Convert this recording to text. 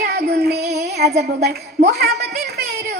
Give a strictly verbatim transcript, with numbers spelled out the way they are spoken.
ആകുന്നേ അജബുകൾ മുഹബത്തിൻ പേരു.